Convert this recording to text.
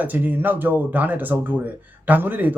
အချင်းချင်းနောက်ကျောကိုဓားနဲ့တဆုံးထိုးတယ်ဒါမျိုးလေးတွေ။